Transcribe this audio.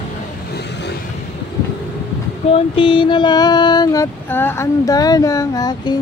Konti na lang at aandar ng aking